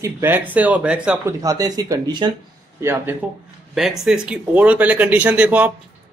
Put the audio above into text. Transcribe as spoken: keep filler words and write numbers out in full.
Back से और back से आपको दिखाते हैं इसकी कंडीशन। ये आप देखो बैक से इसकी ओवरऑल पहले कंडीशन देखो आप।